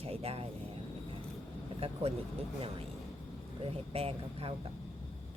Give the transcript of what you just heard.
ช้ได้แล้วนะคะ แล้วก็คนอีกนิดหน่อย เพื่อให้แป้งเขาเข้ากับ